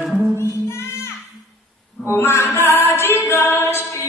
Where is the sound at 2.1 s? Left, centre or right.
Left.